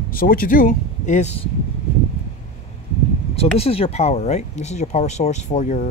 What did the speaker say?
So what you do is, so this is your power, right? This is your power source for your